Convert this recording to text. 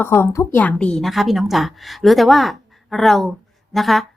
ประคองทุกอย่างดีนะคะ พี่น้องจ๋าเหลือแต่ว่าเรานะคะ